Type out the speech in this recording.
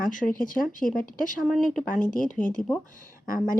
মাংস রেখেছিলাম সেই বাটিটা সামান্য একটু পানি দিয়ে ধুয়ে দিব। মানে।